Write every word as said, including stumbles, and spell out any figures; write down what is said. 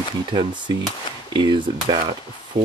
P ten C is that